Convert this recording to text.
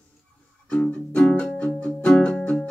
(no speech)